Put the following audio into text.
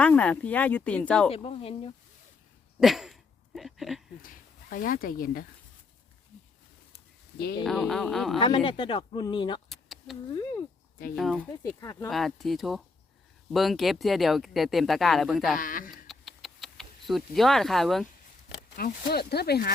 งน่ะพี่ย่าอยู่ตีนเจ้า เสียบ้องเห็นอยู่ ปะย่าใจเย็นเด้อเย้ เอา ให้มันได้แต่ดอกรุ่นนี้เนาะ ใจเย็น เอา เด้อ คือสิคักเนาะ ปาดทีโทเบิงเก็บเทียเดียวแต่เต็มตะกร้าแล้วเบิงจ้าสุดยอดค่ะเบิง เอาเธอไปหา